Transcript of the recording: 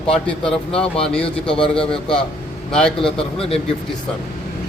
Party తరఫున, మా నియోజకవర్గం యొక్క నాయకుల తరఫున నేను గిఫ్ట్ ఇస్తాను.